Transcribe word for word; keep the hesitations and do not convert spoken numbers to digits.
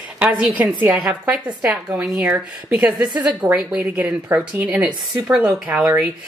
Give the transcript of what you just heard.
As you can see, I have quite the stack going here because this is a great way to get in protein and it's super low calorie.